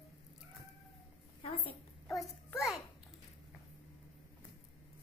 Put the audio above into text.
How was it? It was good.